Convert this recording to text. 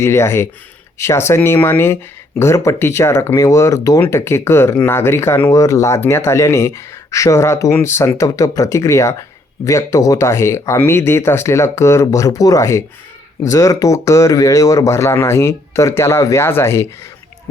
दिले आहे. शासन नियमाने घरपट्टीच्या रकमेवर 2% कर नागरिकांवर लादण्यात आल्याने शहरातून संतप्त प्रतिक्रिया व्यक्त होत आहे. आम्ही देत असलेला कर भरपूर आहे. जर तो कर वेळेवर भरला नाही तर त्याला व्याज आहे.